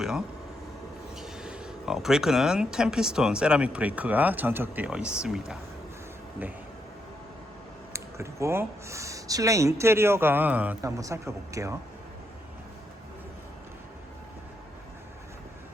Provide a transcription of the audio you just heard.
브레이크는 10피스톤 세라믹 브레이크가 장착되어 있습니다. 네. 그리고 실내 인테리어가 한번 살펴볼게요.